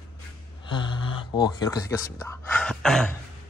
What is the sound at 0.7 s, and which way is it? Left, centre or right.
Speech, centre.